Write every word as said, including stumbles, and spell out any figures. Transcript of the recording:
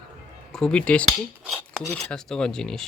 খুবই টেস্টি, খুবই স্বাস্থ্যকর জিনিস।